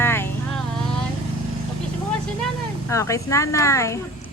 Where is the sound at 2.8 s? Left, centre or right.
Centre.